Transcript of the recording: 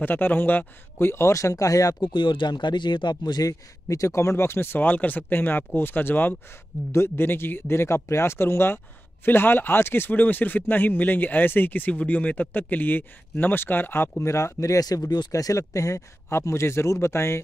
बताता रहूँगा। कोई और शंका है आपको, कोई और जानकारी चाहिए तो आप मुझे नीचे कमेंट बॉक्स में सवाल कर सकते हैं, मैं आपको उसका जवाब देने का प्रयास करूँगा। फिलहाल आज के इस वीडियो में सिर्फ इतना ही, मिलेंगे ऐसे ही किसी वीडियो में, तब तक के लिए नमस्कार। आपको मेरे ऐसे वीडियोस कैसे लगते हैं आप मुझे ज़रूर बताएं।